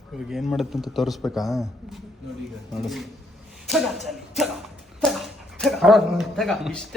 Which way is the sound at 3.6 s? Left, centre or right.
Centre.